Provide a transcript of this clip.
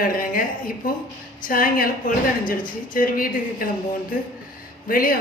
விளையாடுறாங்க. இப்போ சாயங்காலம் பொழுதடைஞ்சிருச்சு. சரி வீட்டுக்கு கிளம்போன்ட்டு வெளியே.